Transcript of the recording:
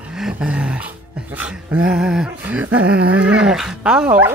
Ow.